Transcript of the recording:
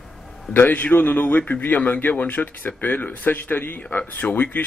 Daijiro Nonoue publie un manga one-shot qui s'appelle Sagittari sur Weekly.